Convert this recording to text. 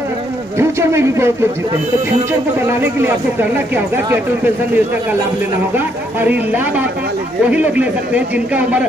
Future में भी बहुत लोग जीते हैं। तो फ्यूचर को बनाने के लिए आपको करना क्या होगा कि अटल पेंशन योजना का लाभ लेना होगा। और ये लाभ आप वही लोग ले सकते हैं जिनका उम्र।